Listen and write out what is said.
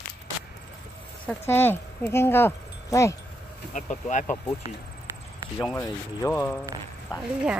It's okay. You can go. Play. I put bú chỉ trong cái này vô. Lý.